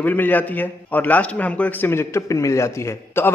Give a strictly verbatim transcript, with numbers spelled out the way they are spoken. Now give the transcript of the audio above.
मिल जाती है और लास्ट में हमको एक SIM ejector pin मिल जाती है। तो अब।